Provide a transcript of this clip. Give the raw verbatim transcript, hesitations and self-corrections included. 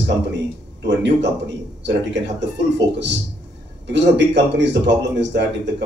Company to a new company so that you can have the full focus. Because of big companies, the problem is that if the